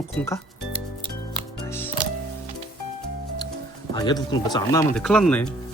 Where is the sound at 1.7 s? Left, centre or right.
Centre.